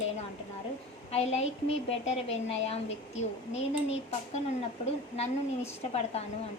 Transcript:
లేను అంటున్నారు. I like me better when I am with you. నేను నీ పక్కన ఉన్నప్పుడు నన్ను నేను ఇష్టపడతాను.